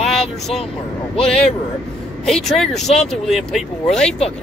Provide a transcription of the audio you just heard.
Lives or something, or whatever. He triggers something within people where they fucking